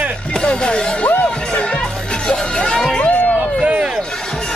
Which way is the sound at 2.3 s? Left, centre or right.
Centre.